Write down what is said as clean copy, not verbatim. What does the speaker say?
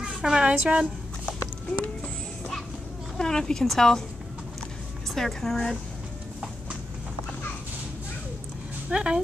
Are my eyes red? I don't know if you can tell. I guess they are kind of red. My eyes.